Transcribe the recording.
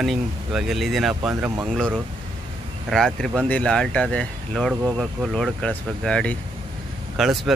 Morning. ಇವಾಗ ಎಲ್ಲಿದ್ದೀನಪ್ಪ ಅಂದರೆ ಮಂಗಳೂರು. ರಾತ್ರಿ ಬಂದು ಇಲ್ಲಿ ಆಲ್ಟ್ ಆದೆ. ಲೋಡ್ಗೆ ಹೋಗ್ಬೇಕು, ಲೋಡ್ ಕಳಿಸ್ಬೇಕು, ಗಾಡಿ ಕಳಿಸ್ಬೇಕು.